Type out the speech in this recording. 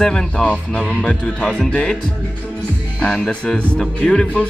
7th of November 2008, and this is the beautiful